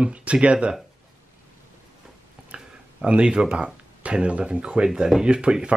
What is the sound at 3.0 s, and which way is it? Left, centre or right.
Speech, right.